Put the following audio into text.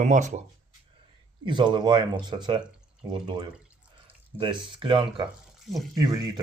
Масло і заливаємо все це водою. Десь склянка, ну, пів літра.